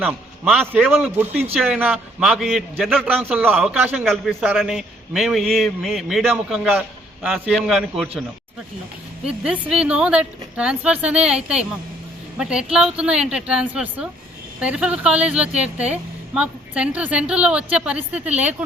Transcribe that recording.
మా సేవలను గుర్తించి అయినా మాకు ఈ జనరల్ ట్రాన్స్ఫర్లో అవకాశం కల్పిస్తారని మేము ఈ మీడియా ముఖంగా సీఎం గారిని కోరుచున్నాం. హాస్పిటల్లో with this we know that transfers అనేవి అవుతాయి మాకు. బట్ ఎట్లా అవుతున్నాయి అంటే, ట్రాన్స్ఫర్స్ పెరిఫరల్ కాలేజ్లో చేరితే మాకు సెంటర్లో వచ్చే పరిస్థితి లేకుండా.